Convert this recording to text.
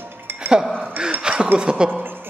하고서.